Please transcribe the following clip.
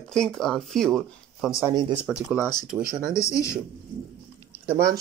Think and feel concerning this particular situation and this issue. The man.